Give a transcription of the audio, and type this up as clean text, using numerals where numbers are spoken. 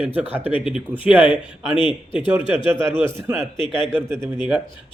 त्यांचं खातं काहीतरी कृषी आहे आणि त्याच्यावर चर्चा चालू असताना ते काय करतं ते माहिती का?